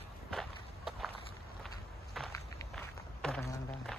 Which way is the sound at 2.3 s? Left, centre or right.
Centre.